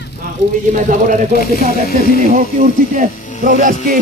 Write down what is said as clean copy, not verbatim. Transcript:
A uvidíme, ta voda jde kolem 10. vteřiny, holky určitě, proudařky.